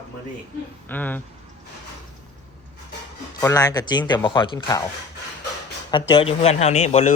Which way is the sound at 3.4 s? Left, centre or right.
Centre.